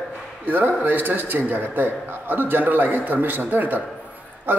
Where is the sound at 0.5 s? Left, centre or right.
Right.